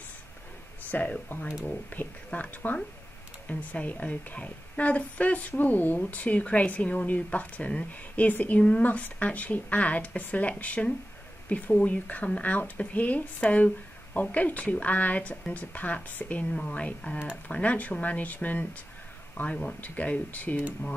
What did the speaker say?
So I will pick that one and say OK. Now the first rule to creating your new button is that you must actually add a selection before you come out of here. So I'll go to add, and perhaps in my financial management I want to go to my